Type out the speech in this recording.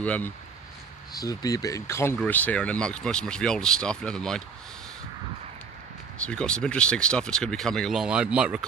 sort of be a bit incongruous here and amongst most of the older stuff, never mind. So we've got some interesting stuff that's going to be coming along. I might record.